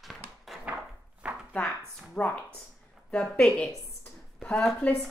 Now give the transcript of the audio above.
That's right, the biggest, purplest